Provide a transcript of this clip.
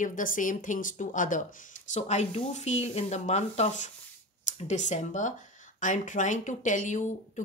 Give the same things to other. So I do feel in the month of December, I'm trying to tell you to